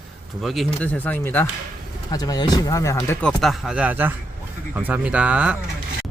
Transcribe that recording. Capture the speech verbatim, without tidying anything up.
돈 벌기 힘든 세상입니다. 하지만 열심히 하면 안 될 거 없다. 아자아자. 감사합니다.